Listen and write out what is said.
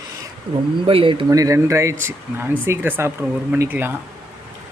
ரொம்ப லேட்டு, மணி 2:30 ஆயிடுச்சு. நாங்கள் சீக்கிரம் சாப்பிட்றோம், 1 மணிக்கெலாம்.